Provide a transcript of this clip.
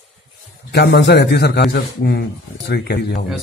क्या मंशा रहती है सरकार सर? क्या?